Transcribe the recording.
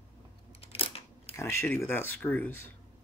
Kind of shitty without screws.